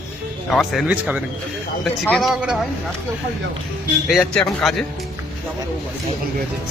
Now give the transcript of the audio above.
আবার স্যান্ডউইচ খাবে নাকি? এটা চিকেন। এই যাচ্ছে এখন কাজে।